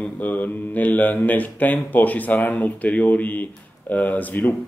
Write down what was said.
Nel tempo ci saranno ulteriori sviluppi.